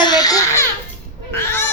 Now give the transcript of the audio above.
పెట్టు.